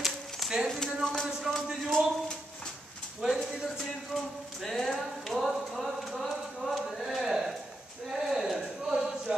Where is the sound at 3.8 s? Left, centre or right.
Centre.